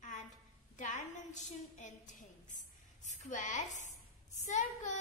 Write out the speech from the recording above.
And dimension in things. Squares, circles.